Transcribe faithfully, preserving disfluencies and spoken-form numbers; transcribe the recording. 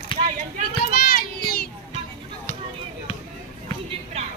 Dai, andiamo. I cavalli!